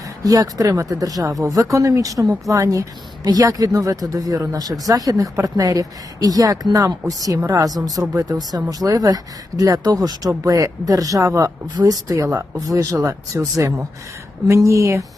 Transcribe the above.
Як втримати державу в економічному плані, як відновити довіру наших західних партнерів і як нам усім разом зробити усе можливе для того, щоб держава вистояла, вижила цю зиму. Мені